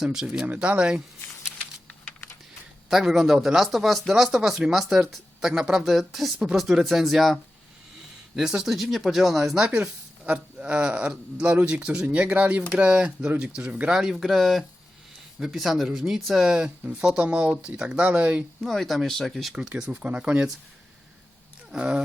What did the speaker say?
Przewijamy dalej. Tak wyglądał The Last of Us. The Last of Us Remastered tak naprawdę to jest po prostu recenzja. Jest też to dziwnie podzielona. Jest najpierw dla ludzi, którzy nie grali w grę, dla ludzi, którzy grali w grę, wypisane różnice, photo mode i tak dalej. No i tam jeszcze jakieś krótkie słówko na koniec.